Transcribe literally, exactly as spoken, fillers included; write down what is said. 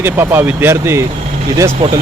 ಪಾಪ ಆ ವಿದ್ಯಾರ್ಥಿ ಇದೇ ಸ್ಪಾಟಲ್ಲಿ.